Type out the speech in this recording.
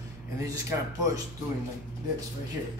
And they just kind of push, doing like this right here.